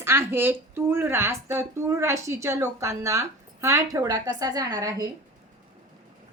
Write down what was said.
आहे तूळ रास. तर तूळ राशीच्या लोकांना हा आठवडा कसा जाणार आहे?